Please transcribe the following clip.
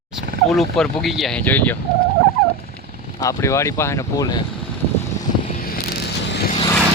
પુલ ઉપર પૂગી ગયા છે, જોઈ લ્યો. આપણી વાડી પાસેનો પુલ છે.